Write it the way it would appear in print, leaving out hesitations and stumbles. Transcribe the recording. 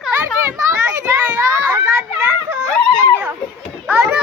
Her şeyi mahvediyor ya. Arda abi ben soğuk geliyorum. Arda.